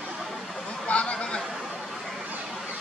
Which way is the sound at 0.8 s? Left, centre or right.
Left.